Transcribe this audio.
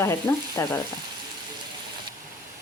आहेत ना त्याकरता.